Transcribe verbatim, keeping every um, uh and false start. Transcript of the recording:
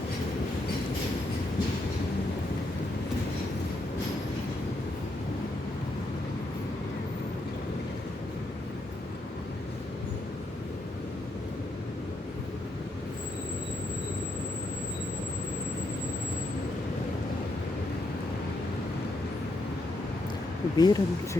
Віримо.